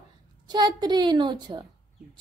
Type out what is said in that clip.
છત્રીનું છ.